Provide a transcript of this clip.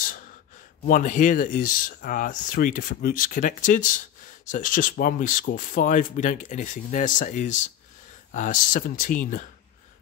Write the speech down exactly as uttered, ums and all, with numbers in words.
One here that is uh, three different routes connected. So it's just one, we score five. We don't get anything there. So that is uh, seventeen.